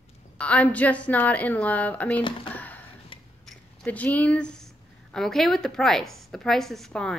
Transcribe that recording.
I'm just not in love. I mean, the jeans, I'm okay with the price. The price is fine.